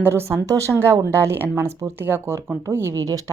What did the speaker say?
అందరూ సంతోషంగా ఉండాలి అని మనస్ఫూర్తిగా కోరుకుంటూ ఈ వీడియో.